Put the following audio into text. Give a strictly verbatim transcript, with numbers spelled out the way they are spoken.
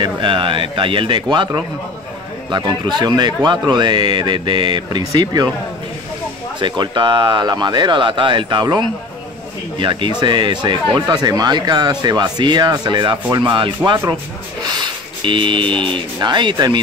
El, uh, taller de cuatro, la construcción de cuatro de, de, de principio. Se corta la madera, la, el tablón, y aquí se, se corta, se marca, se vacía, se le da forma al cuatro y nada, y termina.